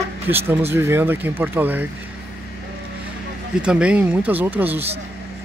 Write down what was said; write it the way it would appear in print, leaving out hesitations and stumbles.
Que estamos vivendo aqui em Porto Alegre. E também em muitas outras.